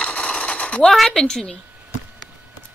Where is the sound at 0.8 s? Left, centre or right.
Centre.